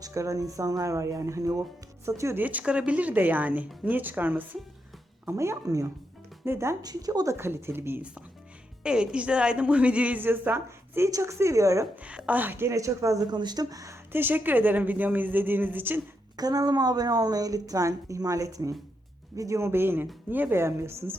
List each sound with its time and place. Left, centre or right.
0.0 s a woman's voice: right
2.4 s speech: centre
5.3 s a woman's voice: right
6.4 s speech: right
6.8 s a woman's voice: right
7.3 s a woman's voice: right
8.8 s a woman's voice: centre; by 11.9 s right
12.0 s speech: centre
12.7 s a woman's voice: right
13.3 s speech: right
14.1 s speech: right
16.4 s a woman's voice: right